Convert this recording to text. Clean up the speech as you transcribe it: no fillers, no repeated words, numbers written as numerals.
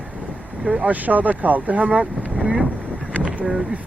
Köy aşağıda kaldı. Hemen köyün üst